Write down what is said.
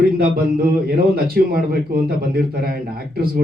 ಊರಿಂದ ಬಂದು ಏನೋ ಒಂದು ಅಚೀವ್ ಮಾಡಬೇಕು ಅಂತ ಬಂದಿರ್ತಾರೆ. ಆ್ಯಂಡ್ ಆಕ್ಟರ್ಸ್ಗಳು.